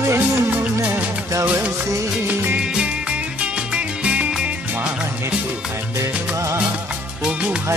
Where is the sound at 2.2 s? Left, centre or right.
Right.